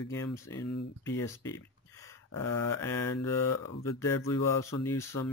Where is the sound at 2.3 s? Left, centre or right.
Centre.